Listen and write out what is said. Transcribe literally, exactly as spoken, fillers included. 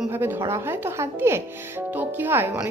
ভাবে ধরা হয় তো হাত দিয়ে, তো কি হয় অনেক।